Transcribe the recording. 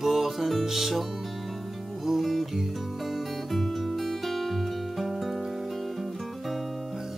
Bought and sold you.